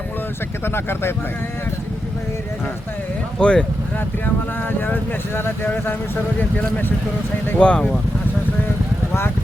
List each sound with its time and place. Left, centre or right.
0.6 s speech: left
3.3 s speech: centre
5.7 s speech: left
7.6 s speech: left